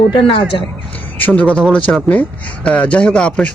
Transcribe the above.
বউটা না যায়। সুন্দর কথা বলেছেন আপনি। যাই হোক, আপনার।